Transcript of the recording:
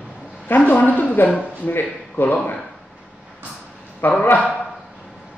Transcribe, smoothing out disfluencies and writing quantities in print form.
Kan Tuhan itu bukan milik golongan. Taruhlah.